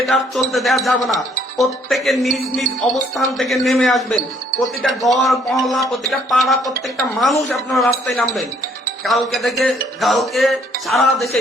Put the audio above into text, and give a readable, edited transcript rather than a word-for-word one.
এটা চলতে দেওয়া যাবে না। প্রত্যেকে নিজ নিজ অবস্থান থেকে নেমে আসবেন। প্রতিটা ঘর, মহল্লা, প্রতিটা পাড়া, প্রত্যেকটা মানুষ আপনারা রাস্তায় নামবেন। কালকে থেকে সারা দেশে।